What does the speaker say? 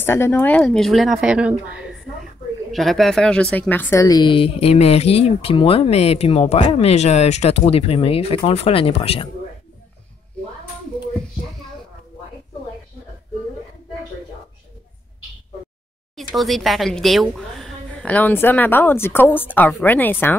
Postale de Noël, mais je voulais en faire une. J'aurais pu la faire juste avec Marcel et Mary, puis moi, puis mon père, mais j'étais trop déprimée. Fait qu'on le fera l'année prochaine. Je suis supposée de faire une vidéo. Alors, nous sommes à bord du Coast of Renaissance.